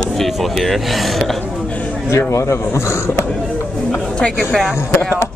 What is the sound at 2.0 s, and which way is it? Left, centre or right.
Speech, left.